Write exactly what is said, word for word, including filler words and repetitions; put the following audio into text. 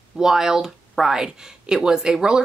wild ride. It was a roller